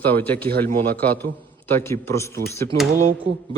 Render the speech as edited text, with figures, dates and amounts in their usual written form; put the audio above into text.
Ставить як і гальмо накату, так і просту сцепну головку.